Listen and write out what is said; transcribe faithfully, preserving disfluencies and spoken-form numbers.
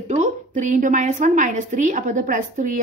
Two three into minus one minus three. അപ്പോൾ ഇത് plus three.